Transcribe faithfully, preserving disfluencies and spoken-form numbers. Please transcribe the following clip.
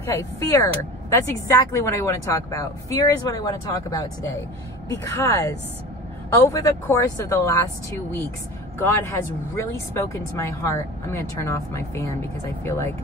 Okay, fear. That's exactly what I want to talk about. Fear is what I want to talk about today, because over the course of the last two weeks, God has really spoken to my heart. I'm gonna turn off my fan because I feel like